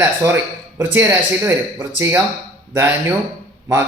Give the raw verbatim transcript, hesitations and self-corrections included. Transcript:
Sorry, വൃശ്ചിക രാശിയിൽ വരും. വൃശ്ചികം, ധനു.